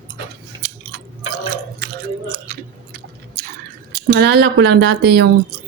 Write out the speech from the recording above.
Malala ko lang dati yung